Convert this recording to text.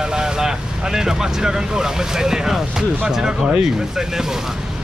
来来，按呢若捌这个讲阁有人欲煎的哈，是啥台语？欲煎的无哈？